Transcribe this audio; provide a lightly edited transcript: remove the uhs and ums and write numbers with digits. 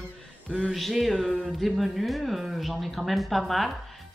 J'ai des menus, j'en ai quand même pas mal.